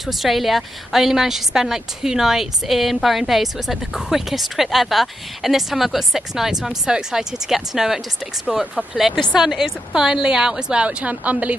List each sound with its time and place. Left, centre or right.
0.0 s a woman's voice: centre
9.1 s a woman's voice: centre; by 11.5 s right